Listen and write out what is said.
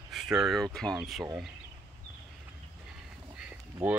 Stereo console. Wood.